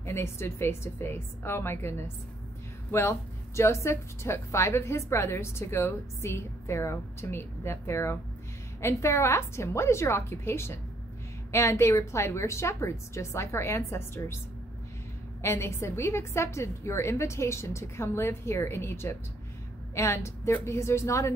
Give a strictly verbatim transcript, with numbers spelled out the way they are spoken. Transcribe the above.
And they stood face to face. Oh my goodness. Well, Joseph took five of his brothers to go see Pharaoh, to meet that Pharaoh. And Pharaoh asked him, "What is your occupation?" And they replied, "We're shepherds, just like our ancestors." And they said, "We've accepted your invitation to come live here in Egypt. And there, because there's not